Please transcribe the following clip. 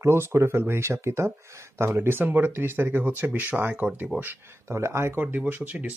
Close করে ফেলবে হিসাব কিতাব। তাহলে ডিসেম্বরের 30 তারিখে হচ্ছে বিশ্ব আয়কর দিবস। তাহলে আয়কর দিবস হচ্ছে।